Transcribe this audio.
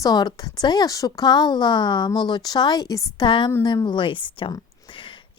Сорт. Це я шукала молочай із темним листям.